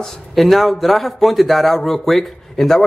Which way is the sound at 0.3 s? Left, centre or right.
Centre.